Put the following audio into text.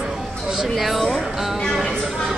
Chanel.